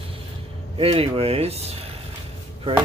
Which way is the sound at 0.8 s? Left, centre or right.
Right.